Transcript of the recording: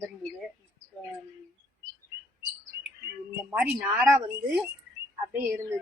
இருந்தது. இந்த மாதிரி நாரா வந்து அப்படியே இருந்தது.